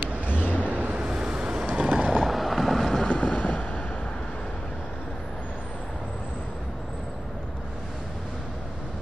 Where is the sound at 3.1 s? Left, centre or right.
Left.